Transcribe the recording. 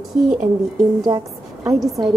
Key and the index. I decided